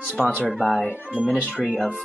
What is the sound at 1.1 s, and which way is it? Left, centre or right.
Speech, right.